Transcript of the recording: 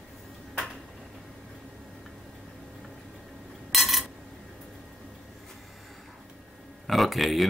Okay, you